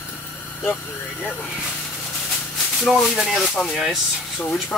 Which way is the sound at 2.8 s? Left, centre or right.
Centre.